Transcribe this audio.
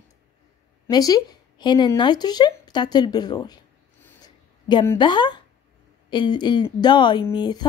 ماشي. هنا النيتروجين بتاعت البيرول، جنبها ال dimethyl.